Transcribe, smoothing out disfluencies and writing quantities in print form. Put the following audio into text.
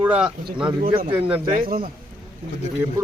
కూడా నా విజ్ఞప్తి ఏంటంటే ఎప్పుడు.